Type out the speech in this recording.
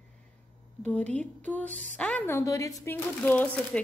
Doritos. Ah, não, Doritos Pingo Doce eu peguei.